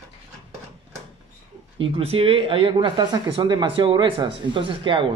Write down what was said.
Inclusive hay algunas tazas que son demasiado gruesas. Entonces, ¿qué hago?